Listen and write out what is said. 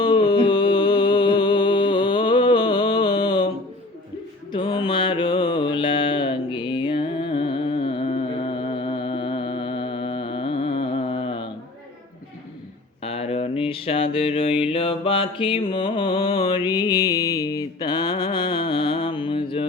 তোমারও লাগিয়া। আর নিষাদ রইল বাকি মরিতাম।